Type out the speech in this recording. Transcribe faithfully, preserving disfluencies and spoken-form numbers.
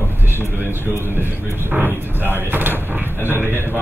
Competitions within schools and different groups that we need to target, and then they get invited.